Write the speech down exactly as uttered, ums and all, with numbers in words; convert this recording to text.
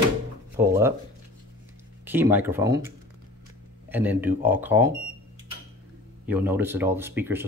Pull up, key microphone, and then do all call. You'll notice that all the speakers are